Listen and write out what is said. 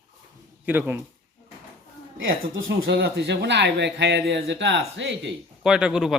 কিরকম? এত তো সংসার হিসাব না, আয় ব্যয় খাইয়া দেওয়া যেটা আছে এইটাই। কয়টা গরু?